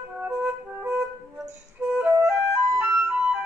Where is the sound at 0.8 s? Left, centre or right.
Right.